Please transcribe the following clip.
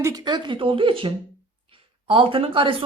Dik Öklit olduğu için 6'nın karesi.